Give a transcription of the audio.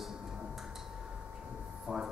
Something like 5.